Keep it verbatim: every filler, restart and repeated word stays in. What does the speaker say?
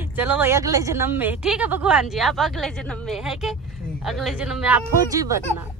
चलो भाई अगले जन्म में, ठीक है भगवान जी, आप अगले जन्म में है के अगले जन्म में आप फौजी बनना।